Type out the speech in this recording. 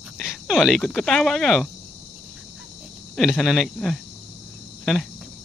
Malah ikut ketawa kau. Udah sana naik. Sana.